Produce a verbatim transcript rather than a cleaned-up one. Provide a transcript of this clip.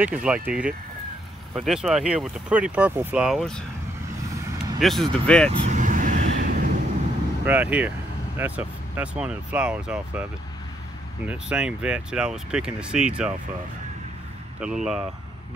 Chickens like to eat it. But this right here with the pretty purple flowers, this is the vetch right here. That's a that's one of the flowers off of it. From the same vetch that I was picking the seeds off of. The little uh,